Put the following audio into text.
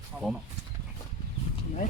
ผม ไหน